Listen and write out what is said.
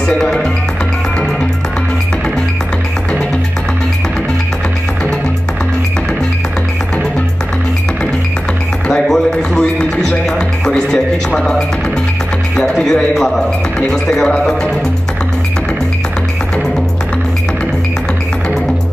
Себе. Дај големи флуидни движења, користи ја кичмата и активирај и главата. Не го стега вратот.